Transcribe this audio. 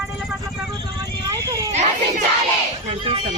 పట్ల ప్రభుత్వం మొండి వైఖరి.